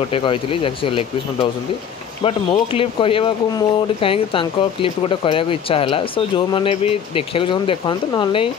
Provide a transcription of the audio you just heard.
ଗୋଟେ କହିଥିଲି, ଯାହାକି ସେ ଲେଗ୍ ପିସ୍ ମୋତେ ଦେଉଛନ୍ତି। ବଟ୍ ମୋ କ୍ଲିପ୍ କରିବାକୁ ମୋର କାହିଁକି ତାଙ୍କ କ୍ଲିପ୍ ଗୋଟେ କରିବାକୁ ଇଚ୍ଛା ହେଲା। ସୋ ଯେଉଁମାନେ ବି ଦେଖିବାକୁ ଚାହୁଁଛନ୍ତି ଦେଖନ୍ତୁ, ନହେଲେ ନାହିଁ।